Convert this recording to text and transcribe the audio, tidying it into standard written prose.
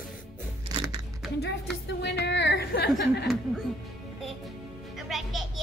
And Drift is the winner.